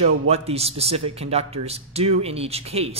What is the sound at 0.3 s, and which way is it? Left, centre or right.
Speech, centre.